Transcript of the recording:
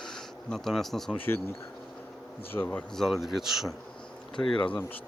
Natomiast na sąsiednich drzewach zaledwie 3, czyli razem